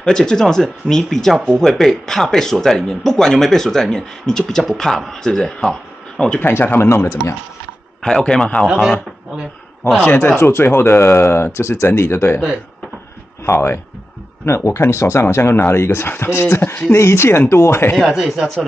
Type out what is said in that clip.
而且最重要的是，你比较不会怕被锁在里面，不管有没有被锁在里面，你就比较不怕嘛，是不是？好，那我就看一下他们弄的怎么样，还 OK 吗？好，好了， OK。哦，现在在做最后的就是整理，就对了。对。好哎，那我看你手上好像又拿了一个什么东西，那仪器很多哎。没有，这也是要测。